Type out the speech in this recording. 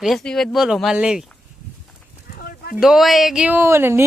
વેસવી હોય તો બોલો, મારે લેવી. દોવાએ ગયું ને.